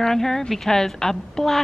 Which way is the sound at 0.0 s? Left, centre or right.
Centre.